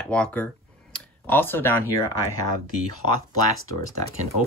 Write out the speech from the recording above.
Walker. Also down here, I have the Hoth blast doors that can open.